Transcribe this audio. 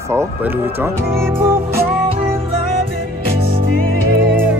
Bei Louis Vuitton.